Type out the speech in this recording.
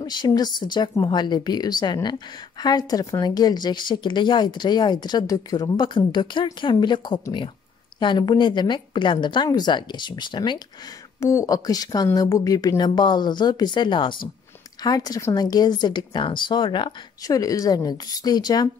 Şimdi sıcak muhallebi üzerine her tarafına gelecek şekilde yaydıra yaydıra döküyorum. Bakın dökerken bile kopmuyor. Yani bu ne demek? Blender'dan güzel geçmiş demek. Bu akışkanlığı, bu birbirine bağlılığı bize lazım. Her tarafına gezdirdikten sonra şöyle üzerine düzleyeceğim.